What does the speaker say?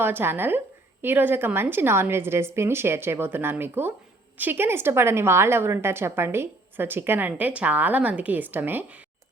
Our channel. ఈరోజు ఒక మంచి నాన్ వెజ్ రెసిపీని షేర్ చేయబోతున్నాను మీకు. చికెన్ ఇష్టపడని వాళ్ళు ఎవరుంటారు చెప్పండి? సో చికెన్ అంటే చాలామందికి ఇష్టమే.